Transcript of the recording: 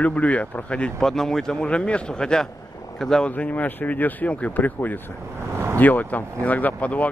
Люблю я проходить по одному и тому же месту, хотя, когда вот занимаешься видеосъемкой, приходится делать там иногда по два.